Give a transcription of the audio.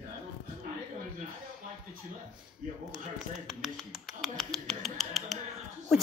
I don't like that you left. Yeah, what we're trying to say is we miss you.